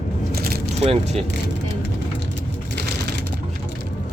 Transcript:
20.